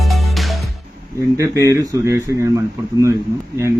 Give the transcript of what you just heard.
എന്റെ പേര് സുരേഷ്. ഞാൻ മലപ്പുറത്തുനിന്ന് വരുന്നു. ഞാൻ